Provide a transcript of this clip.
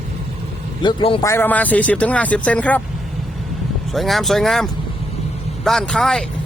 ลึกลงไปประมาณ 40-50 เซนครับ สวยงามสวยงาม ด้านท้าย